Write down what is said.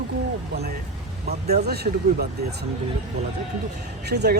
মানে বাদ দেওয়া যায় সেটুকুই বাদ দিয়েছেন বলা যায়, কিন্তু সেই জায়গা।